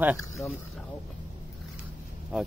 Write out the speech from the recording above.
Ha. Rồi.